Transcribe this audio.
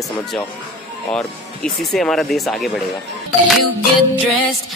समझ जाओ, और इसी से हमारा देश आगे बढ़ेगा। You get dressed.